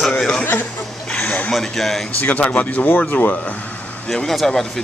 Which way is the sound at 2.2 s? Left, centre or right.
Left.